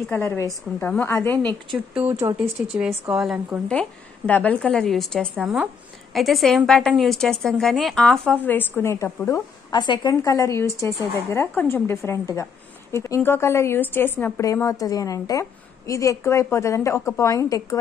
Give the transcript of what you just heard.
Colour వేసుకుంటాము. అదే neck చుట్టూ చోటీ స్టిచ్ వేసుకోవాలనుకుంటే double colour use చేస్తాము. అయితే same pattern use చేస్తాం, కానీ హాఫ్ హాఫ్ వేసుకునేటప్పుడు ఆ second colour use చేసే దగ్గర కొంచెం డిఫరెంట్గా ఇంకో కలర్ యూజ్ చేసినప్పుడు ఏమవుతుంది అని అంటే ఇది ఎక్కువైపోతుంది, అంటే ఒక పాయింట్ ఎక్కువ.